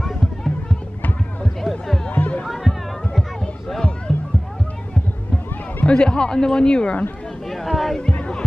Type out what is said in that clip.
Was it hot on the one you were on?